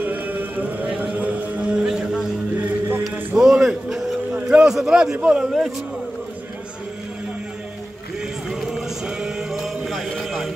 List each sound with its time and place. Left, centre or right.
0.0 s music: right
2.5 s music: right
3.3 s a sound: centre
4.3 s a sound: centre
4.6 s a man's voice: centre
8.5 s music: centre